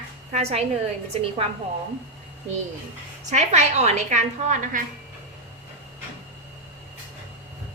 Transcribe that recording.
ถ้าใช้เนยมันจะมีความหอม นี่ ใช้ไฟอ่อนในการทอดนะคะ